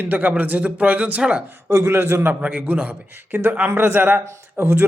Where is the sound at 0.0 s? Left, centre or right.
Right.